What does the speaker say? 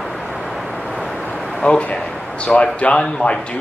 Okay, so I've done my due